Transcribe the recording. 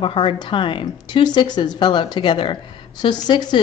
A hard time. 2 sixes fell out together. So 6